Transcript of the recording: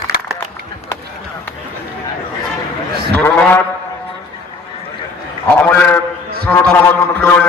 ধন্যবাদ। আমাদের শ্রদ্ধাভাজন প্রিয়।